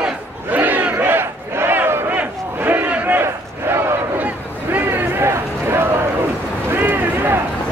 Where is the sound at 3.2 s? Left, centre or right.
Right.